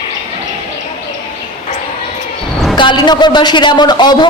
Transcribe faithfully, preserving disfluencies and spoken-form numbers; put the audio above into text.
কালীনগরবাসীর এমন অভাব।